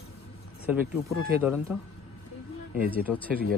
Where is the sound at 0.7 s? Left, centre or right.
Centre.